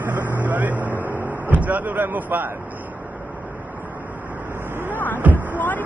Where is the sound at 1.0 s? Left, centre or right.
Right.